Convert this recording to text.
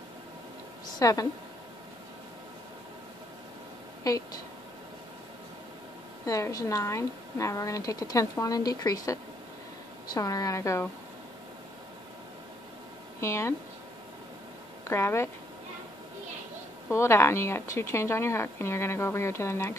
7, 8, there's 9. Now we're going to take the 10th one and decrease it. So we're going to go in, grab it, pull it out, and you got 2 chains on your hook, and you're going to go over here to the next.